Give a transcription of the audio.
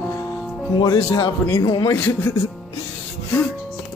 What is happening? Oh my goodness.